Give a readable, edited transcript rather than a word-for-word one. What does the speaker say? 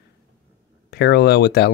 Parallel with that